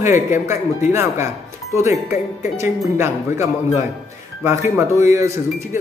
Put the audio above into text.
Hề kém cạnh một tí nào cả. Tôi có thể cạnh tranh bình đẳng với cả mọi người. Và khi mà tôi sử dụng chiếc điện.